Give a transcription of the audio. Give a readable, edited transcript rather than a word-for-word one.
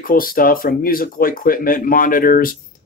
Cool stuff from musical equipment, monitors,